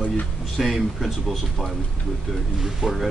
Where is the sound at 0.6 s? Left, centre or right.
Centre.